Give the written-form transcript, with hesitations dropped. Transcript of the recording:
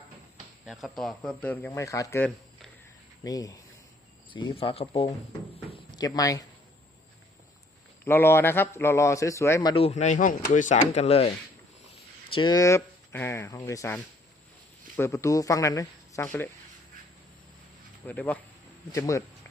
แล้วก็ต่อเพิ่มเติมยังไม่ขาดเกิน นี่ สีฝากระโปรง เก็บใหม่ รอๆนะครับ รอๆสวยๆ มาดูในห้องโดยสารกันเลย ชึบห้องโดยสาร เปิดประตูฟังนั้นเลยสร้างไปเลย เปิดได้ปะมันจะมืด